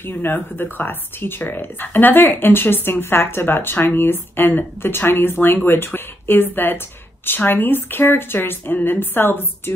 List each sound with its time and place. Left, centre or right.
0.0 s speech: left